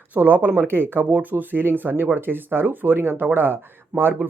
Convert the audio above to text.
So లోపల మనకి cupboards, ceilings అన్నీ కూడా చేసిస్తారు. ఫ్లోరింగ్ అంతా కూడా మార్బుల్.